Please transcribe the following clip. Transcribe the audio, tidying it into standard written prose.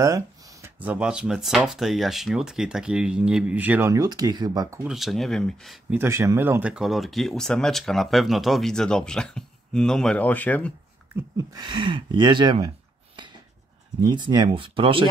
Zobaczmy, co w tej jaśniutkiej, takiej zieloniutkiej chyba, kurczę, nie wiem, mi to się mylą te kolorki. Ósemeczka, na pewno to widzę dobrze. Numer 8. Jedziemy. Nic nie mów. Proszę.